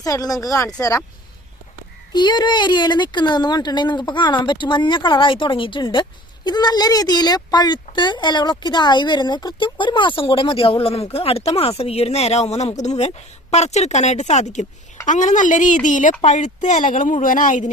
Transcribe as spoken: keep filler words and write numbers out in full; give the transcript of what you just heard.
സൈഡിൽ നിങ്ങൾക്ക് കാണിച്ചു തരാം. ഈ ഒരു ഏരിയയിൽ നിൽക്കുന്നതെന്ന് പറഞ്ഞിട്ടുണ്ടെങ്കിൽ നിങ്ങൾക്ക് ഇപ്പോൾ കാണാൻ പറ്റും, മഞ്ഞ കളറായി തുടങ്ങിയിട്ടുണ്ട്. ഇത് നല്ല രീതിയിൽ പഴുത്ത് ഇലകളൊക്കെ ഇതായി വരുന്നത് കൃത്യം ഒരു മാസം കൂടെ മതിയാവുള്ളൂ. നമുക്ക് അടുത്ത മാസം ഈ ഒരു നേരമാകുമ്പോൾ നമുക്കിത് മുഴുവൻ പറിച്ചെടുക്കാനായിട്ട് സാധിക്കും. അങ്ങനെ നല്ല രീതിയിൽ പഴുത്ത് ഇലകൾ മുഴുവനായതിനു.